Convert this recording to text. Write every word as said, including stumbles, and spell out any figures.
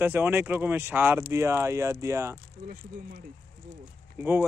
আছে অনেক রকমের সার দিয়া ইয়া দিয়া। এগুলো শুধু মাটি, গোবর। গোবর।